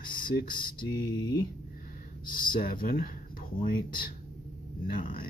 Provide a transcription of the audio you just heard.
67.9.